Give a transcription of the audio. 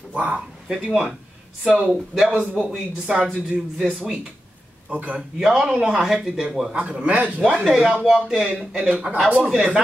Wow. 51. So that was what we decided to do this week. Okay. Y'all don't know how hectic that was. I can imagine. One day I walked in, and I walked in at